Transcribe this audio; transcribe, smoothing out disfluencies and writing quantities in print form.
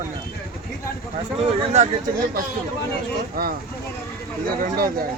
First ఇందాక ఇచ్చింది first, ఇది రెండోది.